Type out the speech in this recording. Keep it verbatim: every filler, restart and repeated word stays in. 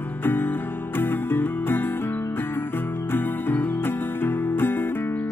(no speech)